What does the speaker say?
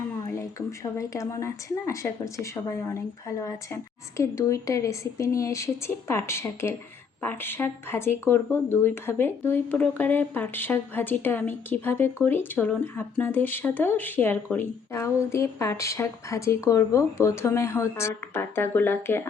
আসসালামু আলাইকুম, সবাই কেমন আছেন? আশা করছি সবাই অনেক ভালো আছেন। আজকে দুইটা রেসিপি নিয়ে এসেছি পাট শাকের। পাট শাক ভাজি করব দুইভাবে। দুই প্রকারের পাট শাক ভাজিটা আমি কিভাবে করি চলুন আপনাদের সাথেও শেয়ার করি। চাউল দিয়ে পাট শাক ভাজি করব। প্রথমে হচ্ছে পাট পাতাগুলাকে।